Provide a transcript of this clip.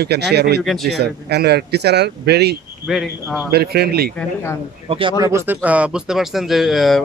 You can share with Anything you can share with teacher and teacher are very very very friendly. Friendly and Okay, আপনারা বুঝতে পারছেন যে।